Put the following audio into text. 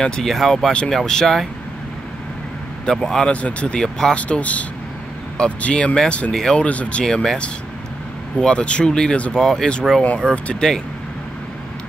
Unto Yahweh Bashem Yahushai. Double honors unto the apostles of GMS and the elders of GMS, who are the true leaders of all Israel on earth today.